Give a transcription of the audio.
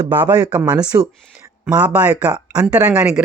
బాబా యొక్క మనసు, బాబా యొక్క అంతరంగాన్ని.